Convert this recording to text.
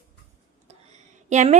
MA.